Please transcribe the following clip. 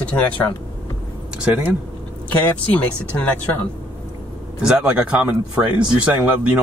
To the next round. Say it again? KFC makes it to the next round. Is that like a common phrase? You're saying, you know.